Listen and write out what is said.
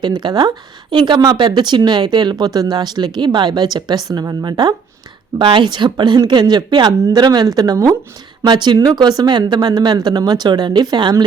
అయిపోయింది కదా. ఇంకా మా పెద్ద చిన్ను అయితే వెళ్ళిపోతుంది హాస్టల్కి. బాయ్ బాయ్ చెప్పేస్తున్నాం అనమాట. బాయ్ చెప్పడానికి అని చెప్పి అందరం వెళ్తున్నాము. మా చిన్ను కోసమే ఎంతమంది వెళ్తున్నామో చూడండి. ఫ్యామిలీ.